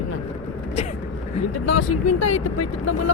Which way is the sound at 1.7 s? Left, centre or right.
Left.